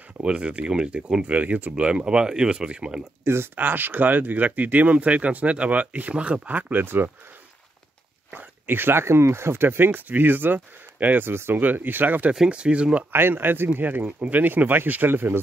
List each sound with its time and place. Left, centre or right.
0.2 s speech: centre
3.5 s speech: right
8.3 s speech: right
12.4 s speech: centre
13.1 s speech: right